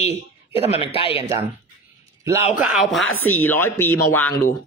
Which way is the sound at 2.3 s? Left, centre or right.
Centre.